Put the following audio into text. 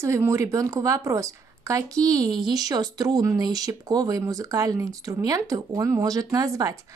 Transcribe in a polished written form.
Своему ребенку вопрос, какие еще струнные щипковые музыкальные инструменты он может назвать.